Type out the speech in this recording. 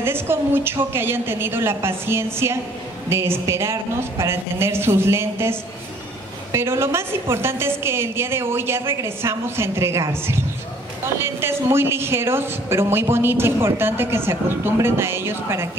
Agradezco mucho que hayan tenido la paciencia de esperarnos para tener sus lentes, pero lo más importante es que el día de hoy ya regresamos a entregárselos. Son lentes muy ligeros, pero muy bonitos. Es importante que se acostumbren a ellos para que